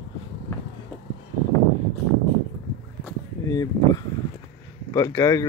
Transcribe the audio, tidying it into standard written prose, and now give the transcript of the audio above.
Y pa' acá.